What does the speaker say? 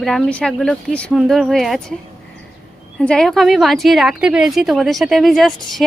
ব্রাহ্মী শাকগুলো কি সুন্দর হয়ে আছে। যাই হোক, আমি বাঁচিয়ে রাখতে পেরেছি, তোমাদের সাথে আমি জাস্ট।